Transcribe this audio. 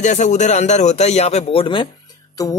जैसा उधर अंदर होता है यहाँ पे बोर्ड में, तो।